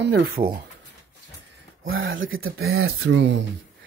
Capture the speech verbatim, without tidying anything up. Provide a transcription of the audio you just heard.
Wonderful. Wow, look at the bathroom.